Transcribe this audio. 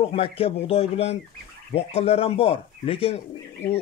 Makka, bug'doy bilan boqqanlar ham bor, lekin u.